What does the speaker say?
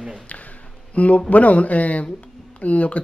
No, bueno, lo que